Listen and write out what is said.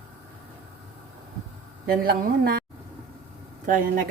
Yan lang muna. So, ayan na.